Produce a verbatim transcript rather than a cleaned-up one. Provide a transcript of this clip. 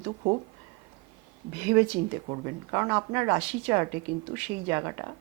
খুব ভেবে চিন্তে করবেন, কারণ আপনার রাশি চার্টে কিন্তু সেই জায়গাটা।